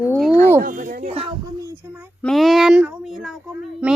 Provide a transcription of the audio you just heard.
ที่เราก็มีใช่ไหม แมน เขามีเราก็มี